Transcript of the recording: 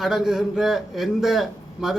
அடங்குகின்ற எந்த மத